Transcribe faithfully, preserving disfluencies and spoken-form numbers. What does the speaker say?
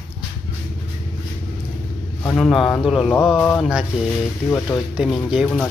Ở nó nó tôi là lo na chỉ tiêu tôi tên mình chế của nó.